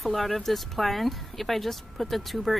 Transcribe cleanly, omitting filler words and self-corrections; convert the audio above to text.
A lot of this plant, if I just put the tuber